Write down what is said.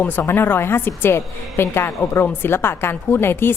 ม 2557 เป็นการอบรมศิลปะการพูดในที่